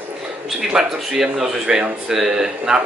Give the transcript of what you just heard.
Czyli bardzo przyjemny, orzeźwiający napój.